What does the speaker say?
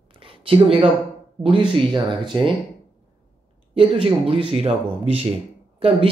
지금 얘가 무리수 2잖아. 그치? 얘도 지금 무리수 2라고, 밑이. 그러니까